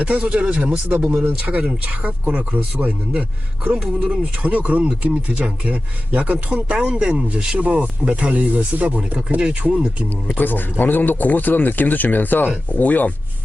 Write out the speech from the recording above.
메탈 소재를 잘못 쓰다 보면은 차가 좀 차갑거나 그럴 수가 있는데 그런 부분들은 전혀 그런 느낌이 들지 않게 약간 톤 다운된 이제 실버 메탈릭을 쓰다 보니까 굉장히 좋은 느낌으로 다가옵니다. 어느 정도 고급스러운 느낌도 주면서 오염.